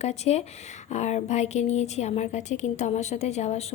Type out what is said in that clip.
কাছে আর ভাইকে নিয়েছি আমার কাছে, কিন্তু আমার সাথে যাওয়ার।